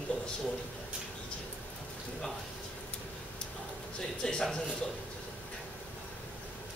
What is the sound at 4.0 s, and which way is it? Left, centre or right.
Speech, centre.